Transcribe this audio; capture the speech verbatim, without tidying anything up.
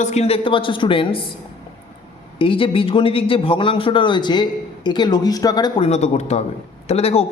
Screen দেখতে পাচ্ছ students, এই যে বীজগণিতিক যে ভগ্নাংশটা রয়েছে, একে লঘিষ্ঠ আকারে পরিণত করতে হবে। তাহলে দেখো।